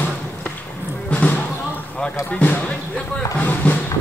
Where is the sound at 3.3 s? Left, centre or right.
Centre.